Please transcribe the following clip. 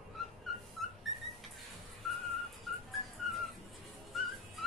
(no speech)